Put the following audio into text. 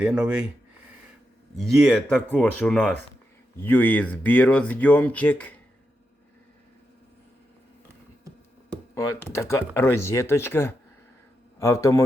Резиновий. Є також у нас USB розйомчик. От така розеточка. Автомобіль.